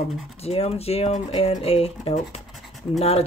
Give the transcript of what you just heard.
Gem, and a, nope, not a